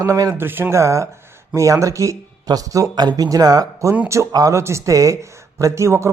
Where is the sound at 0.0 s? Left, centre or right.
Right.